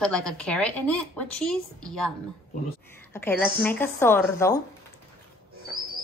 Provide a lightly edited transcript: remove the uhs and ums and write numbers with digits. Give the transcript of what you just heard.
Put like a carrot in it with cheese. Yum. Okay, let's make a sordo.